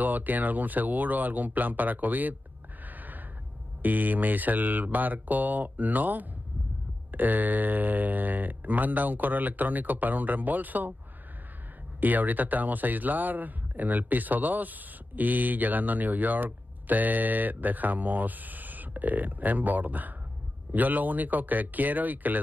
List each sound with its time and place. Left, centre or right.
0.0 s speech: right
2.8 s gasp: right
3.8 s speech: right
12.0 s speech: right